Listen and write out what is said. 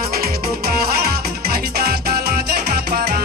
लेबू का, आई दादा लागता परान।